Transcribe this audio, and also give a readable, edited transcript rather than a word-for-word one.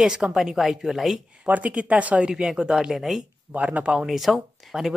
यस कम्पनीको आइपिओलाई प्रति किता 100 रुपियाँको दरले नै भर्न पाउनेछौँ।